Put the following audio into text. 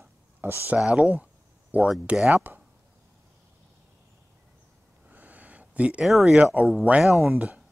a saddle or a gap. The area around